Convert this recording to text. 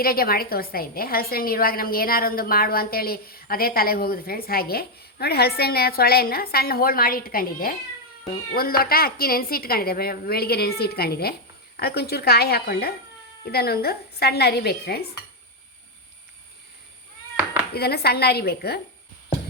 Ready ಮಾಡಿ ತೋರಿಸ್ತಾ ಇದ್ದೆ. ಹಲಸೆಹಣ್ಣು ಇರುವಾಗ ನಮ್ಗೆ ಏನಾರು ಒಂದು ಮಾಡುವ ಅಂತೇಳಿ ಅದೇ ತಲೆಗೆ ಹೋಗುದು ಫ್ರೆಂಡ್ಸ್. ಹಾಗೆ ನೋಡಿ, ಹಲಸೆಹಣ್ಣು ಸೊಳೆಯನ್ನು ಸಣ್ಣ ಹೋಳು ಮಾಡಿ ಇಟ್ಕೊಂಡಿದ್ದೆ. ಒಂದು ಲೋಟ ಅಕ್ಕಿ ನೆನೆಸಿ ಇಟ್ಕೊಂಡಿದ್ದೆ, ಬೆಳಿಗ್ಗೆ ನೆನೆಸಿ ಇಟ್ಕೊಂಡಿದ್ದೆ. ಅದಕ್ಕೊಂಚೂರು ಕಾಯಿ ಹಾಕ್ಕೊಂಡು ಇದನ್ನೊಂದು ಸಣ್ಣ ಅರಿಬೇಕು ಫ್ರೆಂಡ್ಸ್. ಇದನ್ನು ಸಣ್ಣ ಅರಿಬೇಕು.